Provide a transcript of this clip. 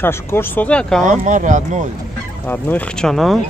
Шашкош соза ака? Ма родной. Родной хичана.